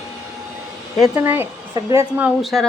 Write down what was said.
हेच नाही, सगळ्याच मा हुशार.